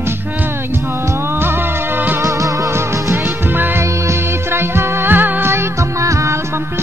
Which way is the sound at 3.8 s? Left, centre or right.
Right.